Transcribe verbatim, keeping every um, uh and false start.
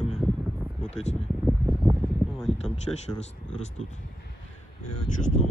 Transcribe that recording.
Вот этими. Ну, они там чаще растут. Я чувствовал.